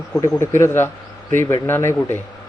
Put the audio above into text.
कुठे कुठे फिरत राहा, फ्री भेटणार नाही कुठे.